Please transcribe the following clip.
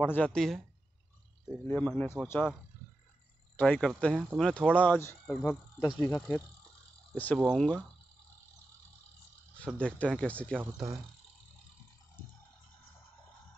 बढ़ जाती है। तो इसलिए मैंने सोचा ट्राई करते हैं। तो मैंने थोड़ा आज लगभग 10 बीघा खेत इससे बोआऊँगा, फिर देखते हैं कैसे क्या होता है।